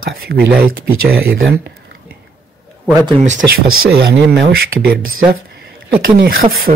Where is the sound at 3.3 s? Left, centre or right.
Right.